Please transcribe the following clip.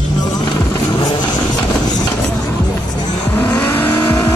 (no speech)